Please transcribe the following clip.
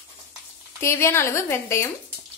தேவையான அளவு வெந்தயம்.